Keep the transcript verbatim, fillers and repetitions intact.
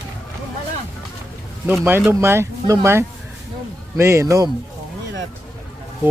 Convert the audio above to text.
นุ่มไหมนุ่มไหมนุ่มไหม นี่นุ่ม ของนี่แหละ